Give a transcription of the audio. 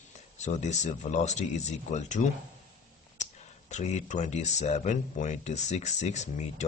So this velocity is equal to 327.66 meter.